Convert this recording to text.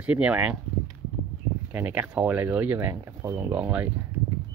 Ship nha bạn. Cây này cắt phôi lại gửi cho bạn, cắt phôi gọn gọn lại.